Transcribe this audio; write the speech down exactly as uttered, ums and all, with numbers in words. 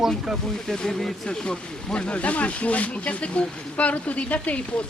Тушонка будете дивитися, що можна ж Домашню возьми, часнику пару туди на той пост.